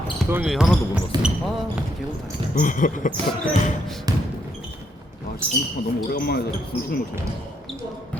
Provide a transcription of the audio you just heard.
태원이 하나도 못 넣었어. 아, 개못하네. 아, 정수판 너무 오래간만에 해서 정신을 못 차려.